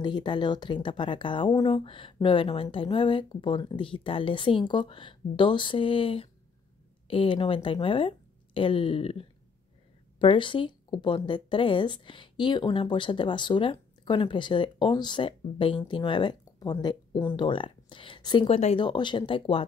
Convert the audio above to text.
Digital de 2.30 para cada uno, 9.99, cupón digital de 5, 12.99 el Percy, cupón de 3 y una bolsa de basura con el precio de 11.29, cupón de $1. 52.84.